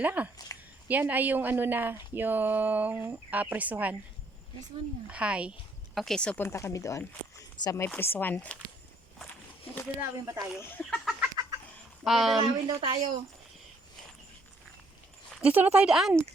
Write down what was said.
Yan ay yung ano na, yung presuhan. This one nga. Hi. Okay, so punta kami doon sa may presuhan. Nagdadalawin ba tayo? Nagdadalawin daw tayo. Dito na tayo daan.